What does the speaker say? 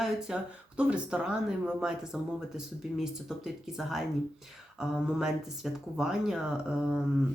Хто в ресторани, ви маєте замовити собі місце, тобто такі загальні моменти святкування.